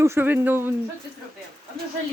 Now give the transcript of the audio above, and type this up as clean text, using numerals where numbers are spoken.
Що він, ну, Що ти зробив? Ану жалій.